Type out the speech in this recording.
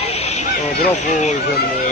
برافو.